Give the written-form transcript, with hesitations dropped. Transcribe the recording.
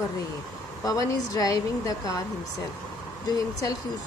कर रही है। Pawan is driving the car himself. जो हिमसेल्फ यूज।